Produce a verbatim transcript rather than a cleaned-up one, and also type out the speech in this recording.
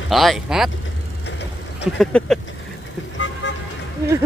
Rồi, hết.